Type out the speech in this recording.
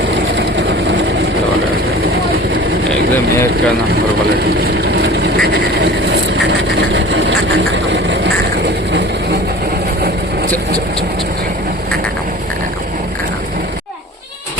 हे बघा, एकदम एक नंबर क्वालिटी. चल चल चल चल.